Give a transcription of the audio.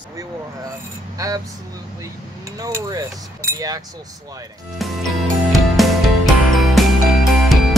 We will have absolutely no risk of the axle sliding.